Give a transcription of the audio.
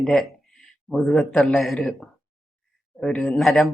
മുതുകത്തുള്ള ഒരു നരം.